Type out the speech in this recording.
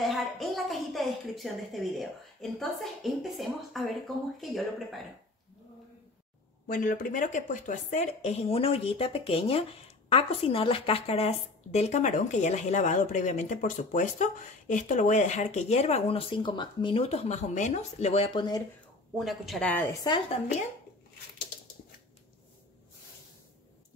Dejar en la cajita de descripción de este video. Entonces empecemos a ver cómo es que yo lo preparo. Bueno, lo primero que he puesto a hacer es en una ollita pequeña a cocinar las cáscaras del camarón, que ya las he lavado previamente, por supuesto. Esto lo voy a dejar que hierva unos 5 minutos más o menos. Le voy a poner una cucharada de sal también.